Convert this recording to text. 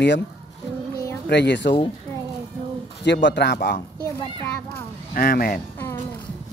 នាមព្រះយេស៊ូវជាបុត្រាព្រះអង្គ អាមែន។